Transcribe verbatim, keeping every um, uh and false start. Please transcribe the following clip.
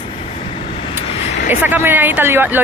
Esa caminadita lo iba, lo